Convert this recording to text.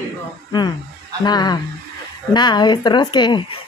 Nah, wis terus ke.